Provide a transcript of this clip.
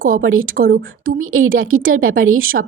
Cooperate করো, তুমি এই র্যাকেটটার ব্যাপারে সব।